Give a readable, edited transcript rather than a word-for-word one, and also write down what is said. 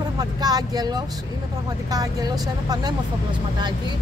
Πραγματικά άγγελος, είναι πραγματικά άγγελος, ένα πανέμορφο πλασματάκι.